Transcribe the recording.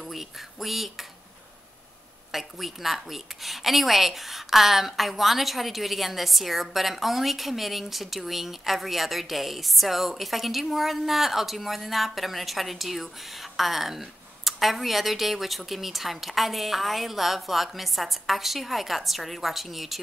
Week, like week, not week. Anyway, I want to try to do it again this year, but I'm only committing to doing every other day. So if I can do more than that, I'll do more than that, but I'm going to try to do every other day, which will give me time to edit. I love Vlogmas. That's actually how I got started watching YouTube.